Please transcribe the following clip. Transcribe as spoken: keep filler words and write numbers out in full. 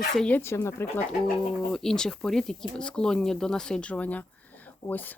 Яєць, чим, наприклад, у інших порід, які склонні до насиджування. Ось.